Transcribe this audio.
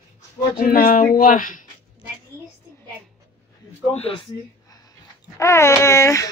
Na wa. You've come to see. Hey.